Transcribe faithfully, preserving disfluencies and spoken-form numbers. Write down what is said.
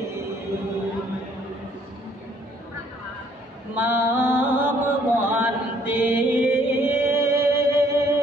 មកវន្ទី។